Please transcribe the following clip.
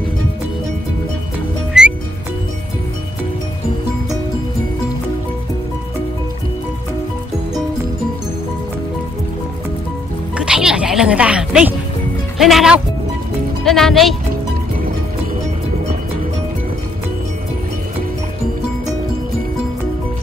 Cứ thấy là vậy là người ta đi. Lena đâu? Lena đi.